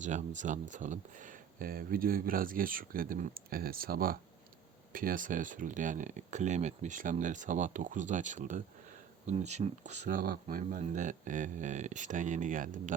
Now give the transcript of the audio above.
Alacağımızı anlatalım. Videoyu biraz geç yükledim. Sabah piyasaya sürüldü. Yani claim etme işlemleri sabah 9'da açıldı. Bunun için kusura bakmayın, ben de işten yeni geldim.